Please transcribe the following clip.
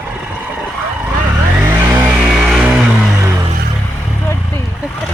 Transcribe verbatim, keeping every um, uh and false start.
वाटते.